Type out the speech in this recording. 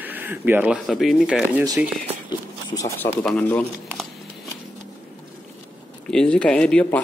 Biarlah, tapi ini kayaknya sih tuh, susah satu tangan doang. Ini sih kayaknya dia.